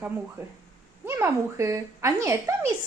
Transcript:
Muchy. Nie ma muchy. A nie, tam jest.